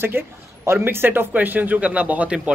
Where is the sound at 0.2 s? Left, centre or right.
Right.